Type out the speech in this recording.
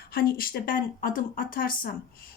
Hani işte ben adım atarsam.